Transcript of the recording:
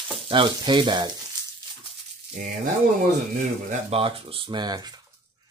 That was Payback. And that one wasn't new, but that box was smashed.